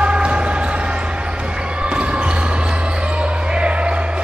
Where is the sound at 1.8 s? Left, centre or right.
Right.